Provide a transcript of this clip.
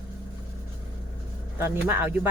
ตอนนี้มาเอาอยู่บ้าน